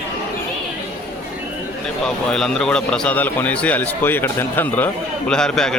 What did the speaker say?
పాపం వీళ్ళందరూ కూడా ప్రసాదాలు కొనేసి అలసిపోయి ఇక్కడ తింటున్నారు. పులిహార ప్యాకెట్.